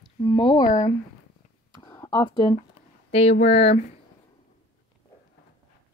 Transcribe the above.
More often, they were.